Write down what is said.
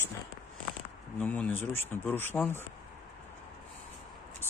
Одному незручно, беру шланг.